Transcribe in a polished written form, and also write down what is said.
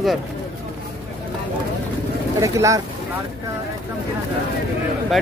এটা কি লার্ক?